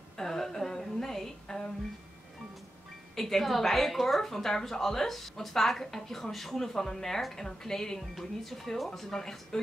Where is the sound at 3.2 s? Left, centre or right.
Centre.